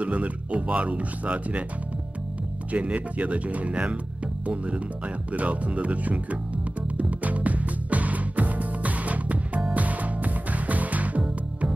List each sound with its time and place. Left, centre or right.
0.0 s speech: right
2.7 s speech: right
4.5 s music: right